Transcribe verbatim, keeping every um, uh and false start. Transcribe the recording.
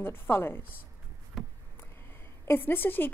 That follows. Ethnicity.